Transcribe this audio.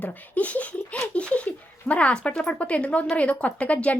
మరి హాస్పిటల్ పడిపోతే ఎందుకు నవ్వుతున్నారు? ఏదో కొత్తగా.